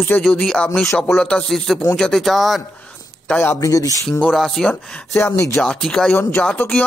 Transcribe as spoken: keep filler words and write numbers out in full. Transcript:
যদি আপনি সফলতার শীর্ষে পৌঁছাতে চান, তাই আপনি যদি সিংহ রাশি হন, সে আপনি জাতিকাই হন, জাতকই হন।